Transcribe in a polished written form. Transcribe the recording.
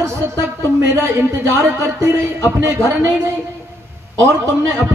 वर्ष तक तुम मेरा इंतजार करती रही, अपने घर नहीं गई, और तुमने।